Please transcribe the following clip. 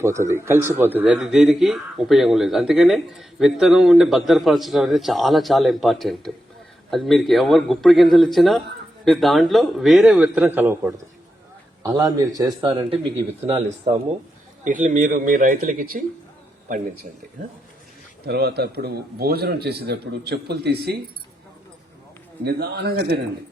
పోతుంది, కలిసిపోతుంది. అది దేనికి ఉపయోగం లేదు. అందుకనే విత్తనం ఉండి భద్రపరచడం అనేది చాలా చాలా ఇంపార్టెంట్. అది మీరు ఎవరు గుప్పుడు గింజలు ఇచ్చినా మీరు దాంట్లో వేరే విత్తనం కలవకూడదు. అలా మీరు చేస్తారంటే మీకు ఈ విత్తనాలు ఇస్తాము. ఇట్లా మీరు మీ రైతులకి ఇచ్చి పండించండి. తర్వాత ఇప్పుడు భోజనం చేసేటప్పుడు చెప్పులు తీసి నిదానంగా తినండి.